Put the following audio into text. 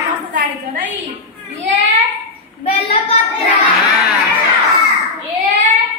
ସମସ୍ତେ ଜାଣିଛ ନାଇଁ? ଇଏ ବେଲପତ୍ର। ଏ।